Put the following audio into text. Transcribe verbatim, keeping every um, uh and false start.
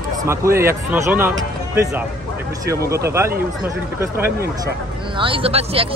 Smakuje jak smażona pyza. Jakbyście ją ugotowali i usmażyli, tylko jest trochę miększa. No i zobaczcie, jak